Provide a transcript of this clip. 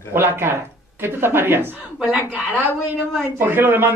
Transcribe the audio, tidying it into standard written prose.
O la cara. ¿Qué te taparías? Pues la cara, güey, no manches. ¿Por qué lo demás?